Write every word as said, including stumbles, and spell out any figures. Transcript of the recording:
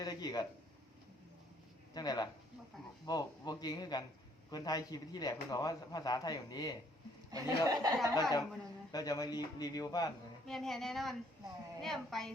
ตะกี้ก็ จังไดล่ะ บ่บ่เก่งคือกันเพิ่นถ่ายคลิปที่แรกเพิ่นบอกว่าภาษาไทยแบบนี้ วันนี้เราเราจะเราจะมารีรีวิวบ้าน เมียนแท้แน่นอน เนี่ยไป